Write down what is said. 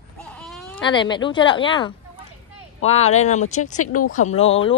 À, để mẹ đu cho Đậu nhá. Wow, đây là một chiếc xích đu khổng lồ luôn.